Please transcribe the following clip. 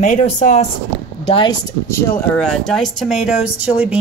Tomato sauce, diced tomatoes, chili beans.